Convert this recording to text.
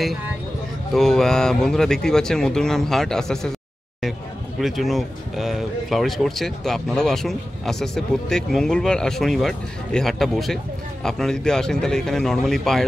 তো বন্ধুরা দেখতেই পাচ্ছেন মধ্যমগ্রাম হাট আস্তে আস্তে কুকুরের জন্য ফ্লাওয়ারিশ করছে। তো আপনারাও আসুন আস্তে আস্তে, প্রত্যেক মঙ্গলবার আর শনিবার এই হাটটা বসে। আপনারা যদি আসেন তাহলে এখানে নর্মালি পায়রা।